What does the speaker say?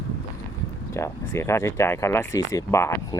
จะเสียค่าใช้จ่ายคันละ 40 บาท